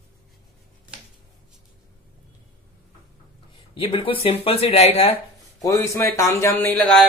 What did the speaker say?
ये बिल्कुल सिंपल सी डाइट है, कोई इसमें तामझाम नहीं लगाया।